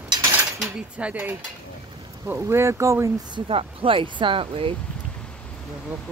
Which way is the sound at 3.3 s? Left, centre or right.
Right.